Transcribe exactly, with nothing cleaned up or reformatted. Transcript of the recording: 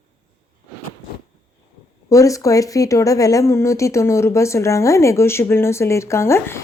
ஒரு ஸ்கொயர் ஃபீட்டோட விலை முந்நூற்றி தொண்ணூறுரூபா சொல்கிறாங்க. நெகோஷியபிள்னு சொல்லியிருக்காங்க.